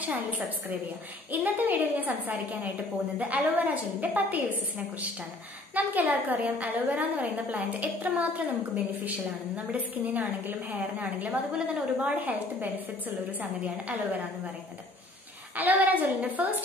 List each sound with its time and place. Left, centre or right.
0.0 s a woman's voice: right
15.5 s a woman's voice: right